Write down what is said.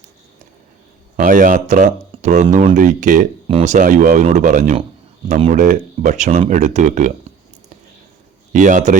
ആ യാത്ര തുടർന്നുകൊണ്ടിരിക്കെ മൂസ ആ യുവാവിനോട് പറഞ്ഞു, നമ്മുടെ ഭക്ഷണം എടുത്തു വെക്കുക. ഈ യാത്ര.